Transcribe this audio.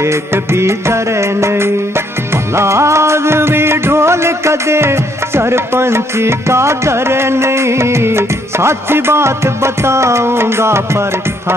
एक भी जरे नहीं। भला आदमी ढोल कदे सरपंच का दर नहीं। साची बात बताऊंगा पर।